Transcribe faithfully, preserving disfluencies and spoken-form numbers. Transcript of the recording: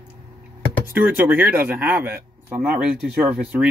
Stewart's over here doesn't have it, so I'm not really too sure if it's the reason.